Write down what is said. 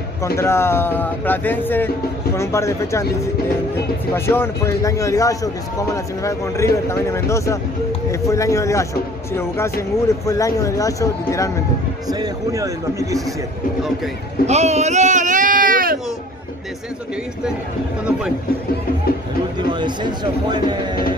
Contra Platense, con un par de fechas de anticipación. Fue el año del Gallo, que se jugamos la semifinal con River también en Mendoza. Fue el año del Gallo. Si lo buscás en Google, fue el año del Gallo, literalmente. 6 de junio del 2017. Ok. ¡Vamos, El último descenso que viste, ¿cuándo fue? El último descenso fue en el